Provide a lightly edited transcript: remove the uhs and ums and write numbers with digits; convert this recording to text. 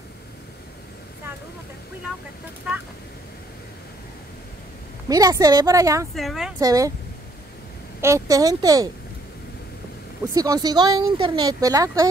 Saludos, ten cuidado que esto está. Mira, se ve por allá. Se ve. Se ve. Gente, si consigo en internet, ¿verdad?